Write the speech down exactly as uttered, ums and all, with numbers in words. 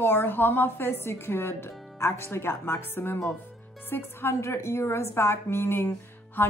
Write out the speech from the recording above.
For home office, you could actually get maximum of six hundred euros back, meaning